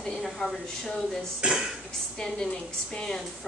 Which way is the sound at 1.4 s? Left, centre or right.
Centre.